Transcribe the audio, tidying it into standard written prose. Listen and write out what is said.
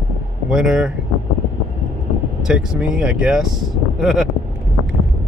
Winner takes me, I guess.